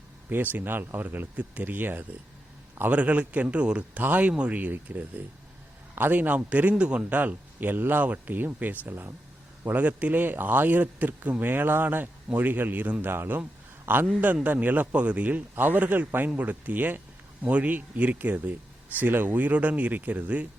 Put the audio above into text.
பேசினால் அவர்களுக்கு தெரியாது. அவர்களுக்கென்று ஒரு தாய்மொழி இருக்கிறது. அதை நாம் தெரிந்து கொண்டால் எல்லாவற்றையும் பேசலாம். உலகத்திலே 1000த்திற்கு மேலான மொழிகள் இருந்தாலும் அந்தந்த நிலப்பகுதியில் அவர்கள் பயன்படுத்திய மொழி இருக்கிறது. சில உயிருடன் இருக்கிறது.